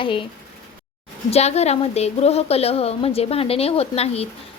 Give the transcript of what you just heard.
आहे. ज्या घरामध्ये गृहकलह म्हणजे भांडणे होत नाहीत.